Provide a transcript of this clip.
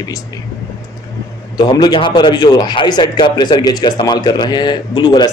बीच में। तो हम लोग यहाँ पर अभी जो हाई साइड का प्रेशर गेज का इस्तेमाल कर रहे हैं, ब्लू वाला।